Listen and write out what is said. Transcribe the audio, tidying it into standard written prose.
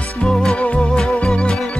Mismo.